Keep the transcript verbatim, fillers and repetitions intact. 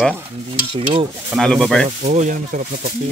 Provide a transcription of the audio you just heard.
Hindi yung tuyo. Panalo ba, pre? Oo, yan ang masarap na paksiw.